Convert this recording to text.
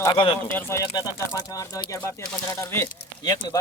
1301, 2, 3, 4, 5, 6, 8, 10, 11, 12, 13, 15, 18, 20, 21.